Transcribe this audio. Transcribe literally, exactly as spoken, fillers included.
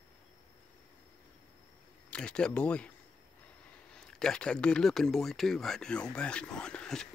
That's that boy. That's that good-looking boy, too, right there, old Bass Pond. That's a